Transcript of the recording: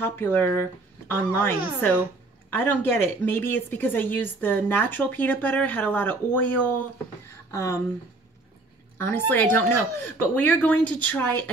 Popular online. So I don't get it. Maybe it's because I used the natural peanut butter, had a lot of oil. Honestly, I don't know. But we are going to try.